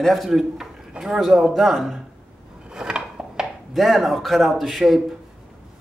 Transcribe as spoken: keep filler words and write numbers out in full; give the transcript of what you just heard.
And after the drawer's all done, then I'll cut out the shape.